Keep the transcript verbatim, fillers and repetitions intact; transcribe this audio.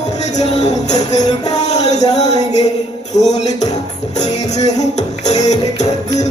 जाऊं तक लुटा जाएंगे। फूल क्या चीज है तेरे कदम।